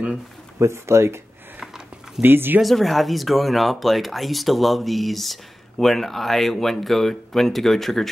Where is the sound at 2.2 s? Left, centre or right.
Right.